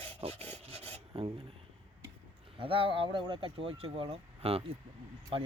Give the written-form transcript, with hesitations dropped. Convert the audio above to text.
Okay, അങ്ങനെ. അതാ അവിടെ ഇവിടെയൊക്കെ ചോദിച്ചു പോകണം. ഈ പണി.